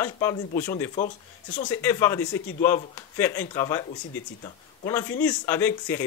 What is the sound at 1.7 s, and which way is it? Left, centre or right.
A man's voice, centre.